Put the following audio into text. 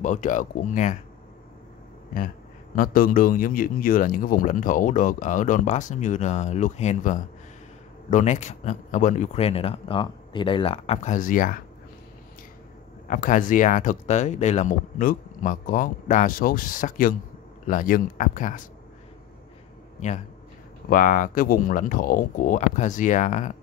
Bảo trợ của Nga nha. Nó tương đương giống như là những cái vùng lãnh thổ ở Donbass, giống như là Luhansk và Donetsk đó, ở bên Ukraine này đó. Đó thì đây là Abkhazia. Abkhazia thực tế đây là một nước mà có đa số sắc dân là dân Abkhaz nha. Và cái vùng lãnh thổ của Abkhazia.